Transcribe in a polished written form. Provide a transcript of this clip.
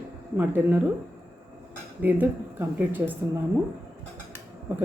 మా డిన్నరు దీంతో కంప్లీట్ చేస్తున్నాము. ఒక.